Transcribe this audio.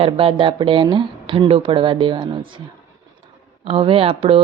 ત્યારબાદ આપણે એને ઠંડો પડવા દેવાનો છે. હવે આપણો